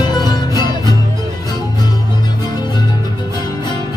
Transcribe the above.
(no speech)